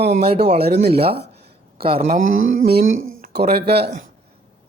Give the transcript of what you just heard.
നന്നായിട്ട് വളരുന്നില്ല. കാരണം മീൻ കുറേയൊക്കെ.